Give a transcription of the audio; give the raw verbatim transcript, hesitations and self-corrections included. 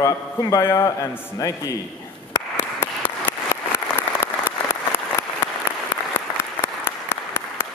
Up Kumbaya and Snakey.